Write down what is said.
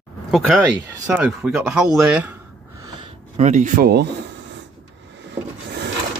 Okay, so we got the hole there ready for.